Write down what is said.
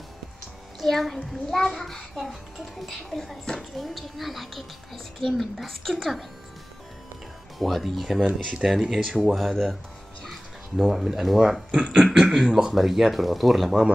اليوم عيد ميلادها، لأنها كتير بتحب الايس كريم، جبنا لها كيكة ايس كريم من باسكن روبنز. وهذه كمان إشي تاني، إيش هو هذا؟ نوع من أنواع المخمريات والعطور لماما.